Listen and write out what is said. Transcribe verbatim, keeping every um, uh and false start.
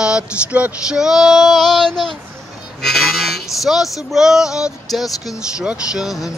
Destruction, Sorcerer of Death Construction.